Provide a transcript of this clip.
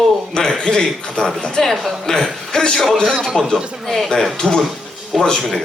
네, 굉장히 간단합니다. 굉장히 간단해요. 네, 혜리 씨가 먼저, 혜리 팀 먼저. 네. 네, 두 분 뽑아주시면 되겠습니다.